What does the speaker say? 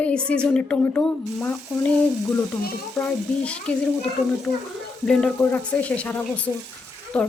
এই সিজনের টমেটো মা অনেকগুলো টমেটো, প্রায় 20 কেজির মতো টমেটো ব্লেন্ডার করে রাখছে। সে সারা বছর।